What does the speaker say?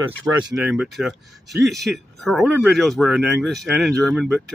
It's Russian name, but her older videos were in English and in German, but.